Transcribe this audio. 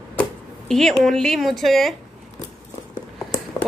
ये ओनली मुझे।